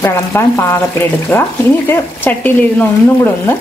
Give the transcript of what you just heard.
വിളമ്പാൻ പാകത്തിലെടുക്കുക. ഇനി ഇത് ചട്ടിയിലിരുന്ന് ഒന്നും കൂടെ ഒന്ന്